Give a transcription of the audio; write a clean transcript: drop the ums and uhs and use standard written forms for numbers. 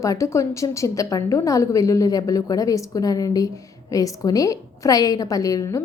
పాటు కొంచెం చింతపండు, 4 వెల్లుల్లి రెబ్బలు కూడా వేసుకున్నానండి. వేసుకొని ఫ్రై అయిన పల్లీలను.